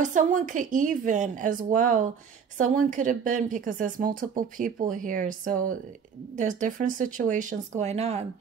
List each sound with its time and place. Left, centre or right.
0.0 s speech: right